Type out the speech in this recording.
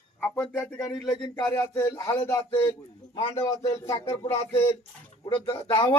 आपण त्या ठिकाणी लगीन कार्य असेल, हळद असेल, मांडव असेल, साखरपुडा असेल, कुठं दहावा.